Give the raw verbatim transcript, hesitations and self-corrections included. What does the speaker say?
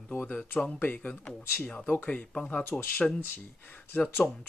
多的装备跟武器啊，都可以帮他做升级，这叫重。